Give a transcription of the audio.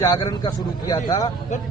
जागरण का शुरू किया था।